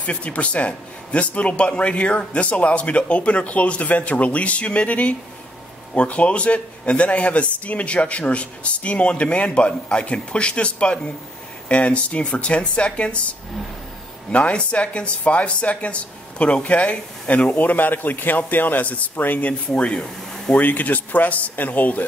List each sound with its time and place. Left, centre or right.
0.0 s speech: left
14.3 s speech: left
19.7 s speech: left
20.5 s speech: left